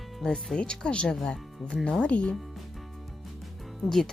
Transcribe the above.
Лисичка живе в норі. Діти,